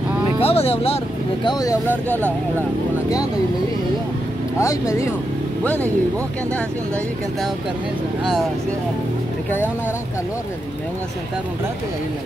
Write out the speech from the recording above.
Me acabo de hablar yo con la que ando y le dije yo. Ay, me dijo, bueno, ¿y vos qué andás haciendo ahí? ¿Qué andás permiso? Ah, sí, es que había una gran calor, le dije, me voy a sentar un rato y ahí le